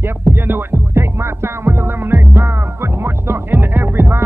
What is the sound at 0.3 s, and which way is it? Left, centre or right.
Music, right.